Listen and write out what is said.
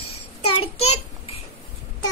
तड़के।